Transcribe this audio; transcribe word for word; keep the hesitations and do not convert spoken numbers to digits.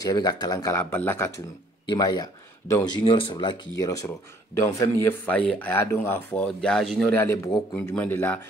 Cɛ bɛ ka kalan kala, a balila ka tunu, i m'a ye. Donc Junior sɔrɔla k'i yɛrɛ sɔrɔ. Donc fɛn min ye fa ye, a y'a dɔn k'a fɔ ja Junior y'ale bugɔ kun jumɛn de la.